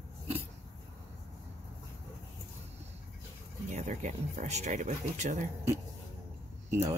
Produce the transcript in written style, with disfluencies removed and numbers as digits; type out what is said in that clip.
Yeah, they're getting frustrated with each other. No,